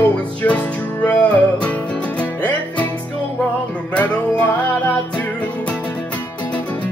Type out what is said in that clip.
It's just too rough, and things go wrong no matter what I do.